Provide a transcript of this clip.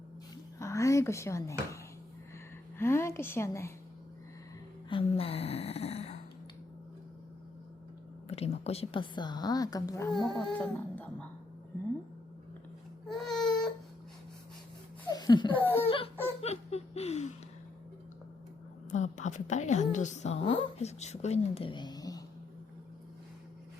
아이고 시원해. 아이고 시원해. 엄마. 물이 먹고 싶었어. 아까 물 안 먹었잖아, 안다마. 응? 엄마가 밥을 빨리 안 줬어? 계속 주고 있는데 왜?